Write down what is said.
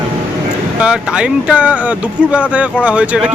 টাইমটা দুপুরবেলা থেকে করা হয়েছে, এটা।